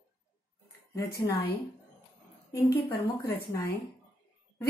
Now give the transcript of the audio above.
रचनाएं। इनकी प्रमुख रचनाएं।